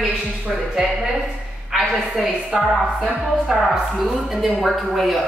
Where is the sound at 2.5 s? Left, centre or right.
Centre.